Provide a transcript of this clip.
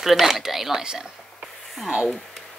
Of them a day, like them. Oh.